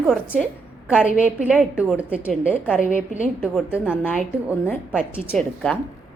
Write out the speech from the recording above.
കുറച്ച് കറിവേപ്പില ഇട്ട് കൊടുത്തിട്ടുണ്ട്. കറിവേപ്പില ഇട്ട് കൊടുത്ത് നന്നായിട്ട് ഒന്ന് പറ്റിച്ചെടുക്കാം.